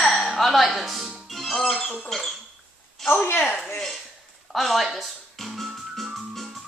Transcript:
I like this. Oh, I forgot. Oh yeah. I like this.